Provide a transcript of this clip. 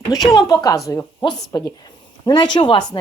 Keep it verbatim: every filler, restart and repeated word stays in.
Ну що я вам показую? Господи, не наче у вас.